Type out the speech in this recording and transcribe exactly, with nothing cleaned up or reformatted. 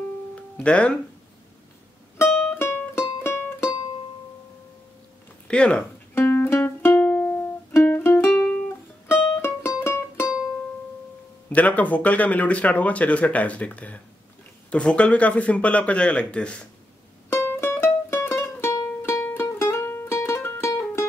Then ठीक है ना, then आपका वोकल का मेलोडी स्टार्ट होगा। चलिए उसका टाइप्स देखते हैं। तो वोकल भी काफी सिंपल आपका जाएगा लाइक this.